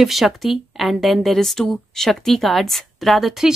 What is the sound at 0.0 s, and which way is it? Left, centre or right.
Speech, centre.